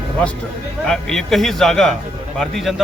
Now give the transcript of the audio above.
राष्ट्र एकही जागा भारतीय जनता.